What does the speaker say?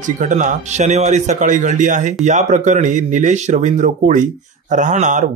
घटना शनिवारी सकाळी घडली आहे. या प्रकरणी निलेश रवींद्र कोळी राहणार.